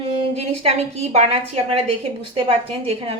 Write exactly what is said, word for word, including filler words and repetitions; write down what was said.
জিনিসটা আমি কি বানাচ্ছি আপনারা দেখে বুঝতে পারছেন যে এখানে।